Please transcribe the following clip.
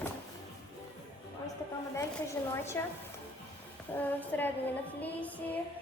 Ось така моделька жіноча. Всередині на флісі.